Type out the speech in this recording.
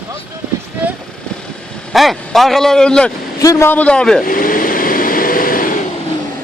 He, arkalar önler. Sür Mahmut abi.